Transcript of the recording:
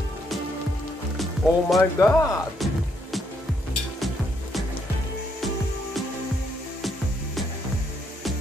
Oh my God.